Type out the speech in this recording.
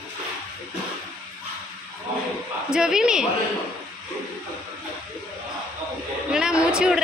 जो भी में घणा मूछी उड़।